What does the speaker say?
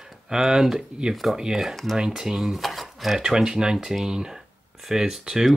And you've got your 2019 Phase 2.